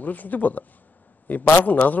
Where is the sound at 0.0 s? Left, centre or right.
Left.